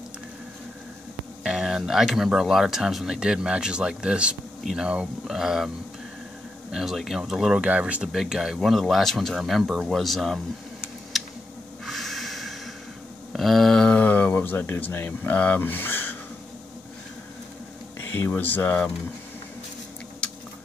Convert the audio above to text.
And I can remember a lot of times when they did matches like this, you know, and it was like, you know, the little guy versus the big guy. One of the last ones I remember was, what was that dude's name? He was,